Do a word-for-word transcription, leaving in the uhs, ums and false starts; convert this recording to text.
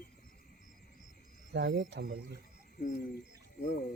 जागेवर थांबल. हम्म. हो.